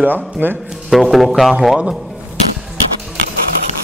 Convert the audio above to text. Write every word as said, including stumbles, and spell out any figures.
Né? Para eu colocar a roda.